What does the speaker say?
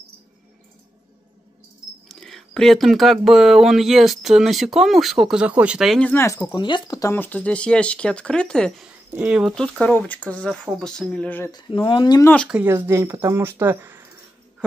При этом как бы он ест насекомых сколько захочет, а я не знаю, сколько он ест, потому что здесь ящики открыты, и вот тут коробочка с зофобасами лежит. Но он немножко ест в день, потому что